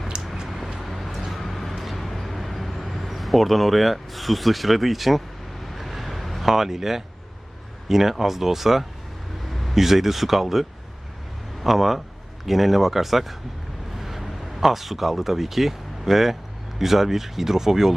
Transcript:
Oradan oraya su sıçradığı için haliyle yine az da olsa yüzeyde su kaldı. Ama geneline bakarsak az su kaldı tabii ki ve güzel bir hidrofobi oldu.